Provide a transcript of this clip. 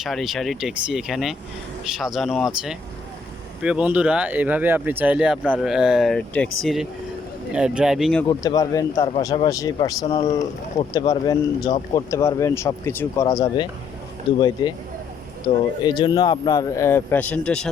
সারি সারি ট্যাক্সি এখানে সাজানো আছে। প্রিয় বন্ধুরা, এভাবে আপনি চাইলে আপনার ট্যাক্সির ড্রাইভিংও করতে পারবেন, তার পাশাপাশি পার্সোনাল করতে পারবেন, জব করতে পারবেন, সব কিছু করা যাবে দুবাইতে। তো এই জন্য আপনার পেশেন্টের সাথে।